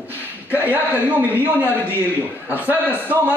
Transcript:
Ja kad imao milion, ja bi dijelio. A sad na 100